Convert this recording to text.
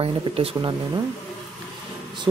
పైన పెట్టేసుకున్నాను నేను. సో.